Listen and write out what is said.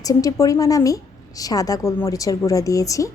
চিমটি পরিমাণ আমি সাদা গোলমরিচের গুঁড়া দিয়েছি।